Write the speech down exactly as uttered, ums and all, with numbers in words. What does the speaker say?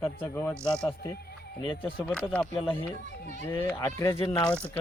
प्रकारचं गवत जात असते आणि याच्यासोबतच आपल्याला हे जे आट्रेजिन नावाचं.